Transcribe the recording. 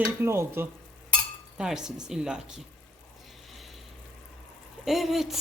Zevkli oldu dersiniz illaki. Evet.